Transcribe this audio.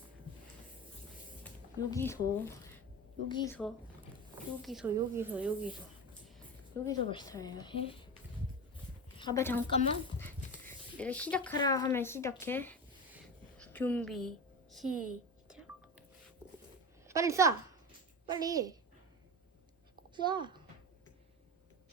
여기서, 여기서, 여기서, 여기서, 여기서, 여기서 발사해야 해. 봐봐, 잠깐만. 내가 시작하라 하면 시작해. 준비, 시작. 빨리 쏴. 빨리. 꼭 쏴.